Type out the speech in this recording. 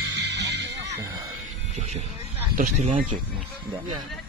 Terus dilanjut, Mas. Enggak. Iya.